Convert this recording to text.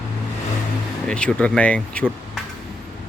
ชุดระแนงชุด